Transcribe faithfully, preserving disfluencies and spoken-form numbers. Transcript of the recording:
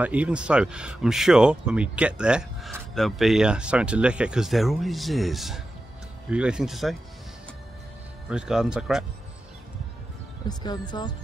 Even so, I'm sure when we get there, there'll be uh, something to look at, because there always is. Have you got anything to say? Rose gardens are crap. Rose gardens are.